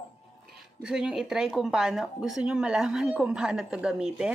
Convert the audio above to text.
Gusto nyo i-try kung paano, gusto nyo malaman kung paano to gamitin?